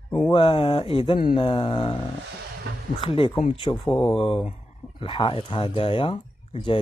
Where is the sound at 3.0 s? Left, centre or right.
Centre.